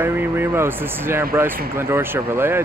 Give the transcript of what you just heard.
Irene Ramos, this is Aaron Bryce from Glendora Chevrolet. I